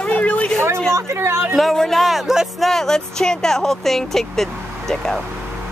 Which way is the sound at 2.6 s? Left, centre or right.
Centre.